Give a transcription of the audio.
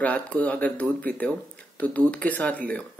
रात को अगर दूध पीते हो तो दूध के साथ ले।